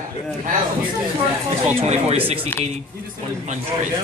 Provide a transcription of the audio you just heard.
It's called 20, 40, 60, 80, 100.